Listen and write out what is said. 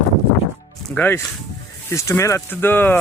Guys, ಇಷ್ಟು ಮೇಲೆ ಹತ್ತಿದ್ದು.